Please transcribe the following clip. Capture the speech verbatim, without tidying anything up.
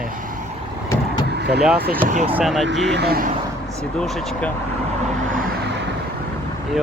Колясочки, все надійно, сідушечка. І